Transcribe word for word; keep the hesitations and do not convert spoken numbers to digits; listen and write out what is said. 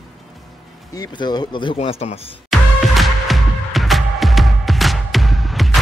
Y pues lo, lo dejo con unas tomas.